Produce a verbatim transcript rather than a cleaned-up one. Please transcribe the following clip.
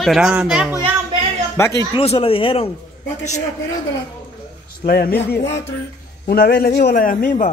Esperando. Ustedes pudieron ver. Va que incluso le dijeron. Va que quedó esperando la, la Yasmín dijo, una vez le dijo a la Yasmín, va.